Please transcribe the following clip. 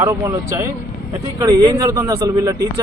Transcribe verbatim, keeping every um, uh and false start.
ఆరోపణలు వచ్చాయి. అయితే ఇక్కడ ఏం జరుగుతుంది అసలు వీళ్ళ టీచర్?